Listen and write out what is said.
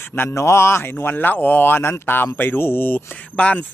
นั่นหนอให้นวลละออนั้นตามไปดู บ้าน